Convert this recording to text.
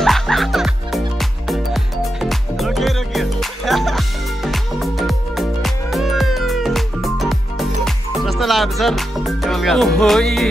रोकियो रोकियो। कस्तो लाग्यो सर? ओहो।